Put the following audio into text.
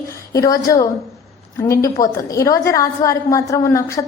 ఈరోజు నిండిపోతుంది. ఈరోజు రాశి వారికి మాత్రం నక్షత్ర